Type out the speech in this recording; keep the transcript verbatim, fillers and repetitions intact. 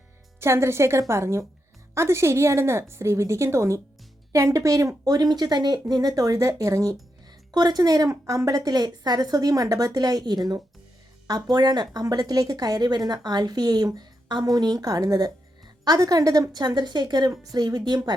ചന്ദ്രശേഖർ പറഞ്ഞു. അത് ശരിയാണെന്ന് ശ്രീവിദ്യയ്ക്കും തോന്നി. രണ്ടുപേരും ഒരുമിച്ച് തന്നെ നിന്ന് തൊഴുത് ഇറങ്ങി. കുറച്ചുനേരം അമ്പലത്തിലെ സരസ്വതി മണ്ഡപത്തിലായി ഇരുന്നു. അപ്പോഴാണ് അമ്പലത്തിലേക്ക് കയറി വരുന്ന ആൽഫിയെയും അമൂനെയും കാണുന്നത്. അത് കണ്ടതും ചന്ദ്രശേഖറും ശ്രീവിദ്യയും.